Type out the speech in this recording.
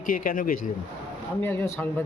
কে কেন গেছিলেন? আমি একজন সাংবাদিক।